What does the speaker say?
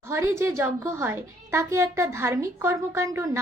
ঘরে যে যজ্ঞ হয় তাকে একটা ধার্মিক কর্মকাণ্ড।